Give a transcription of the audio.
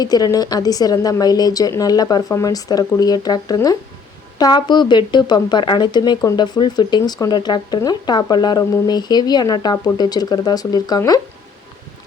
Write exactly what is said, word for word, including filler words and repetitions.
திறன், அதிசிறந்த மைலேஜ், நல்ல பர்ஃபார்மன்ஸ் தரக்கூடிய டிராக்டருங்க. Top, bed, bumper அனைத்துமே கொண்ட ஃபுல் ஃபிட்டிங்ஸ் கொண்ட டிராக்டருங்க. டாப்பெல்லாம் ரொம்பவுமே ஹெவியான டாப் போட்டு வச்சுருக்கிறதா சொல்லியிருக்காங்க.